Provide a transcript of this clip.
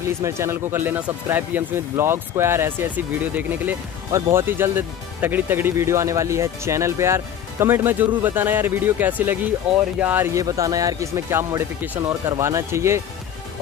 Please मेरे channel को कर लेना subscribe PM Sumit blogs को यार, ऐसी ऐसी वीडियो देखने के लिए। और बहुत ही जल्द तगड़ी तगड़ी वीडियो आने वाली है चैनल पे यार। कमेंट में ज़रूर बताना यार वीडियो कैसी लगी, और यार ये बताना यार कि इसमें क्या मॉडिफिकेशन और करवाना चाहिए।